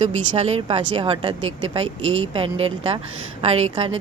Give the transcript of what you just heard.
তো বিশালের পাশে হঠাৎ দেখতে পাই এই প্যান্ডেলটা, আর এখানে।